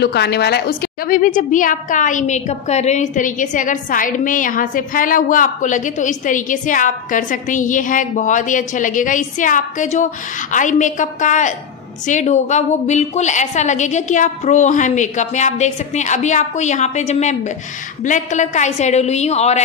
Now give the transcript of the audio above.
Look आने वाला है। उसके कभी भी जब भी आपका आई मेकअप कर रहे हो इस तरीके से अगर साइड में यहाँ से फैला हुआ आपको लगे तो इस तरीके से आप कर सकते हैं। ये हैक बहुत ही अच्छा लगेगा। इससे आपके जो आई मेकअप का शेड होगा वो बिल्कुल ऐसा लगेगा कि आप प्रो हैं मेकअप में। आप देख सकते हैं अभी आपको यहाँ पे जब मैं ब्लैक कलर का आई शेडो ली हूँ और।